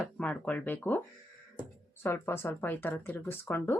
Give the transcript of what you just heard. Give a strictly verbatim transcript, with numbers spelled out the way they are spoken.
ಮಾಡ್ಕೊಳ್ಬೇಕು. ಸ್ವಲ್ಪ ಸ್ವಲ್ಪ ಈ ಥರ ತಿರುಗಿಸ್ಕೊಂಡು.